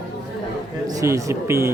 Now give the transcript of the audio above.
40 ปี.